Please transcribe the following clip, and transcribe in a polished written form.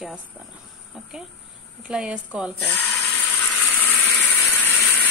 చేస్తాను. ఓకే, ఇట్లా వేసుకోవాలి ఫ్రెండ్స్.